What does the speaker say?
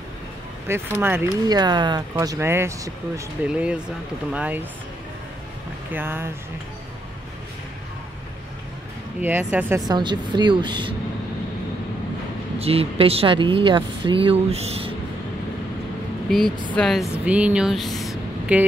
Perfumaria, cosméticos, beleza, tudo mais. Maquiagem. E essa é a seção de frios. De peixaria, frios, pizzas, vinhos, queijos.